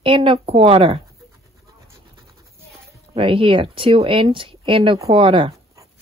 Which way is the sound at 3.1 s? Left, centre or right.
Right.